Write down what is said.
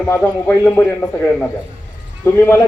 माझा mobile number यांना सगळ्यांना द्या. तुम्ही मला.